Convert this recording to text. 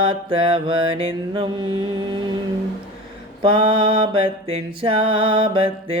പാപത്തിൻ ശാപത്തിൽ.